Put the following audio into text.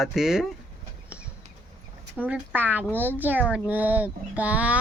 ते? मी पाणी घेऊन येते.